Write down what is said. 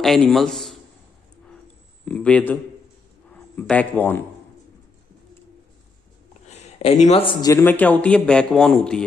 Animals with backbone, animals जिनमें क्या होती है, बैकबोन होती है।